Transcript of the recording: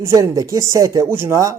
Üzerindeki ST ucuna.